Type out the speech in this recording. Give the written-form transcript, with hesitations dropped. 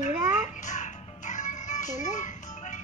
See that? Can they?